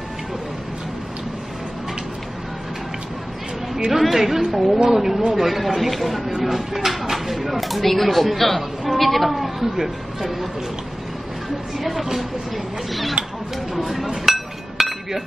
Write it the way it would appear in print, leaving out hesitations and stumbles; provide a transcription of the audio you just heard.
이런 데 5만 원, 6만 원 막 이렇게 받으니까. 근데 이건 진짜 콩비지 같아. 그게. 입이야.